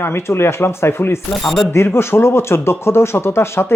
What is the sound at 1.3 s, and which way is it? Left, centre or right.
Speech, centre.